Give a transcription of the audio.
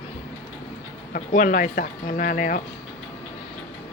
บักอ้วนรอยสักมันมาแล้ว